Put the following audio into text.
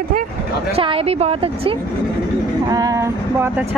थे। चाय भी बहुत अच्छी, बहुत अच्छा।